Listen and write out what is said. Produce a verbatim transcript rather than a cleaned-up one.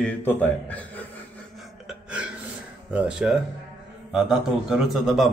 Tot aia. Așa. A dat o căruță de bambu.